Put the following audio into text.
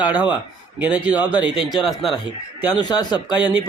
आढावा घेण्याची जबाबदारी त्यांच्यावर असणार आहे. त्यानुसार सपकाळ यांनी.